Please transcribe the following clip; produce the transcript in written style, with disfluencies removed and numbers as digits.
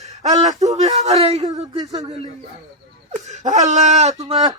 আল্লাহ, তুমি আমার এই গজব দিছো গেলি। আল্লাহ, তোমার।